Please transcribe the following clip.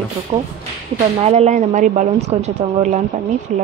இருக்கும். இப்போ மேலெல்லாம் இந்த மாதிரி பலூன்ஸ் கொஞ்சம் தொங்க விடலான்னு பண்ணி ஃபுல்லாக.